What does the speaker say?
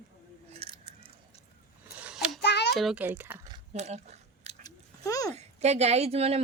ચલો, કેરી ખા. કે ગાઈઝ, મને.